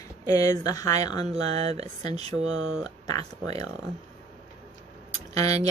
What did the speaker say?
Is the High on Love Scentual Bath Oil. And